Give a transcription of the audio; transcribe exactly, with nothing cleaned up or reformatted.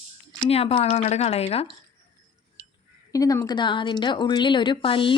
ഇനി ആ ഭാഗം അങ്ങോട്ട് കളയുക. ഇനി നമുക്കിത് അതിന്റെ ഉള്ളിലൊരു പല്ല്.